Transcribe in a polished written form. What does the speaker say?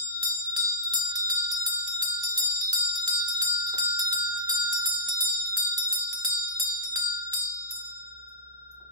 (no speech)